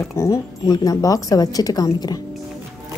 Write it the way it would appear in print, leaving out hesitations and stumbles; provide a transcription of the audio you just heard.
இருக்கும். உங்களுக்கு நான் பாக்ஸை வச்சுட்டு காமிக்கிறேன்.